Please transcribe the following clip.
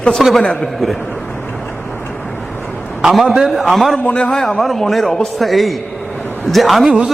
চোখে পানি আসবে কি করে? আমার মনে হয়, আমার মনের অবস্থা এই যে আমি হুজুর।